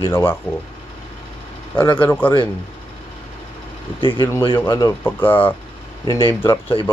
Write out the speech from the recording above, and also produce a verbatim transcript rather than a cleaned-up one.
Ginawa ko. Sana ganun ka rin. Itigil mo yung ano, pagka ni-name drop sa iba.